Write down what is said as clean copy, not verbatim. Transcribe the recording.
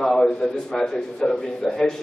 Now is that this matrix, instead of being the Hessian